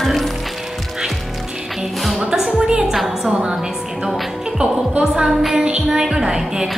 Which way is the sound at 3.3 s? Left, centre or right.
Right.